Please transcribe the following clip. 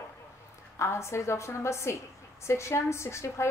Answer is option number C. Section 65.